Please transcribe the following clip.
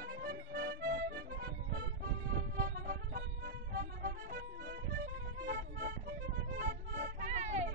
Hey!